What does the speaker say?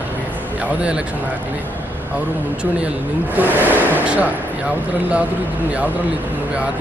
ಯಾವುದೇ ಎಲೆಕ್ಷನ್ ಆಗಲಿ, ಅವರು ಮುಂಚೂಣಿಯಲ್ಲಿ ನಿಂತು ಪಕ್ಷ ಯಾವುದ್ರಲ್ಲಾದರೂ ಇದ್ರು, ಯಾವುದ್ರಲ್ಲಿದ್ರೂ.